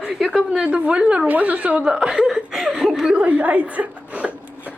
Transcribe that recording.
Яка в неї довольна рожа, що вона убила яйця.